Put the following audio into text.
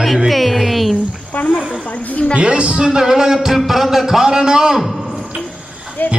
அறிவிக்கிறேன். இயேசு இந்த உலகத்தில் பிறந்த காரணம்.